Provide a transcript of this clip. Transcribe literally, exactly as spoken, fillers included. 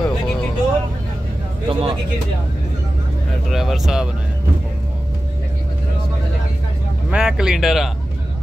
Driver साहब ने, मैं क्लींडर हाँ।